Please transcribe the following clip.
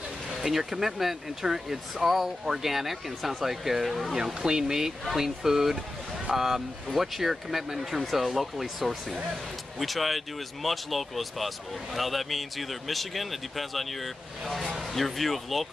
And your commitment in turn, it's all organic and sounds like clean meat, clean food. What's your commitment in terms of locally sourcing? We try to do as much local as possible. Now that means either Michigan, it depends on your view of local.